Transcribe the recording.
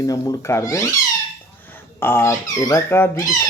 তৃণমূল কাটবে। আর এলাকার যদি।